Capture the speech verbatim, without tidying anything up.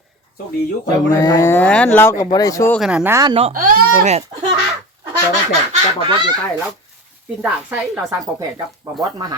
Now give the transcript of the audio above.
โชคดีอยู่ บ่แม่นเราก็บ่ได้โชว์ขนาดนั้นเนาะพ่อแพทย์ แต่ว่าแผดกับบอบอสอยู่ใกล้แล้วปินดากใส่เราสั่งของแผดกับบอบอสมาหา